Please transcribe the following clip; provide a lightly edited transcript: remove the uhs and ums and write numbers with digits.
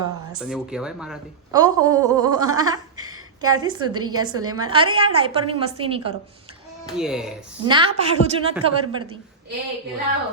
તને એવું કહેવાય મારાથી? ઓહો, ક્યાંથી સુધરી ગયા સુલેમાન. અરે યાર, ડાયપરની મસ્તી નહીં કરો. યસ. ના પાડું છું, નથી ખબર પડતી. એ પેલા.